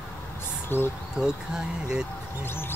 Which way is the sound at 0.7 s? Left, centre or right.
Left.